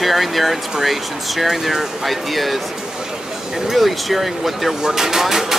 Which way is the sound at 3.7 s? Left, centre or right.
Centre.